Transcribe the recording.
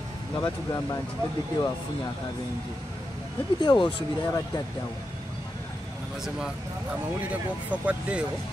Nga batugamba nti Baby Deo afunye akabenje. Baby Deo osuubira yabadde addawo? Amazima, amawulire g'okufa kwa Deo.